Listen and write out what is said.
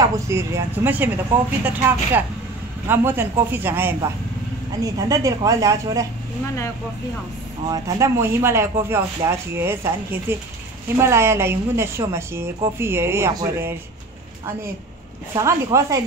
ཡག་པོ་བཟོས་རེད། ཡང་རྫུན་མ་བཤད་མེད་ད། ཀོ་ཧྥི་ད་ཁྲག་ཁྲ། ང་མོ་ཙན་ཀོ་ཧྥི་སྦྱང་ཡ་ཡིན་པ། ཨ་ནི་ད་ལྟ་འདིར་ག་པར་ལས་ཀ་བྱེད་རེད། ཧི་མ་ལ་ཡ་ཀོ་ཧྥི་ཧའུ་སི། ཨོ་ད་ལྟ་མོ་ཧི་མ་ལ་ཡ་ཀོ་ཧྥི་ཧའུ་སི་ལས་ཀ་བྱེད་ཡོད་ས། ཨ་ནི་གལ་སྲིད་ཧི་མ་ལ་ཡ་ལ་ཡོང་གི་ན་ཤོག་མ་ཤེས། ཀོ་ཧྥི་ཡོད་ཡོད་ཡག་པོ་རེད། ཨ་ནི་ཟ་ཁང་འདི་ག་པར་ས།